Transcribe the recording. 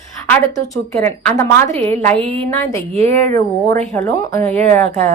அடுத்து சுக்கிரன். அந்த மாதிரி லைனாக இந்த 7 ஓரைகளும்.